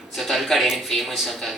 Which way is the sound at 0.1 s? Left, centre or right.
Centre.